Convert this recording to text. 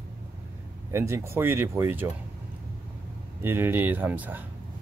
엔진 코일이 보이죠? 1, 2, 3, 4.